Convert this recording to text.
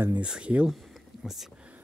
Схил. Ось.